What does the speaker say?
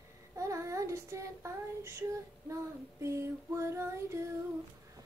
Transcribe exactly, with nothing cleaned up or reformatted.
And I understand I should not be what I do.